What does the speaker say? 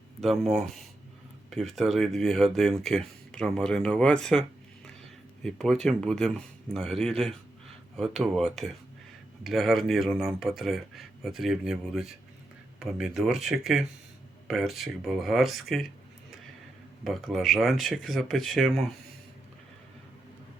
Дамо 1,5-2 годинки промаринуватися і потім будемо на грилі готувати. Для гарніру нам потрібні будуть помідорчики, перчик болгарський, баклажанчик запечемо.